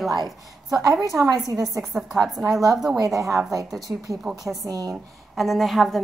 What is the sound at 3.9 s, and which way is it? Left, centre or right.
Speech, right.